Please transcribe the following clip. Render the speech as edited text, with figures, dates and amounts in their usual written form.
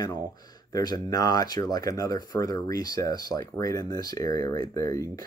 There's a notch or like another further recess, like right in this area right there. You can